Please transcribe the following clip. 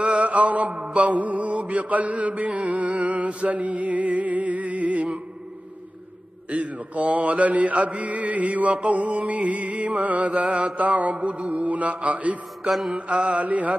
ربه بقلب سليم. إذ قال لأبيه وقومه ماذا تعبدون أئفكا آلهة.